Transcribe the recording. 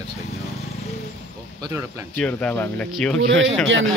छैन हो, कतिवटा प्लान्ट? त्योहरू त अब हामीलाई के हो के हो।